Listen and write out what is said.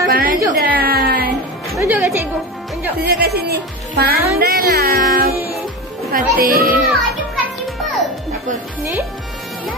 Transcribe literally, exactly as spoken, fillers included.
Pandai. Tunjuk kat cikgu. Tunjuk. Tunjuk kat sini. Pandailah. Fatih. Dia bukan simple. Tak apa. Ni.